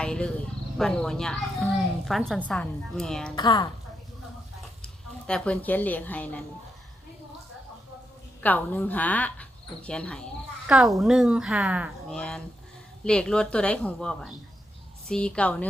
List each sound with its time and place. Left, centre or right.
0.0 s speech: centre
3.3 s a woman's voice: centre
4.8 s speech: centre
8.4 s speech: centre